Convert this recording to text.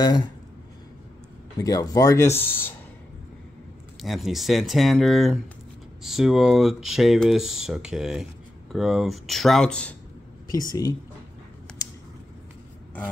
Miguel Vargas, Anthony Santander, Sewell, Chavis, okay, Grove, Trout, PC.